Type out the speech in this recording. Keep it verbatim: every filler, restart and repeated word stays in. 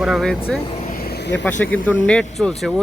করা হয়েছে। এ পাশে কিন্তু নেট চলছে।